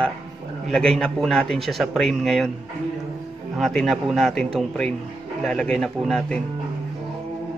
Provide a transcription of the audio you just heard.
Ilagay na po natin siya sa frame ngayon. Angatin na po natin tong frame. Ilalagay na po natin.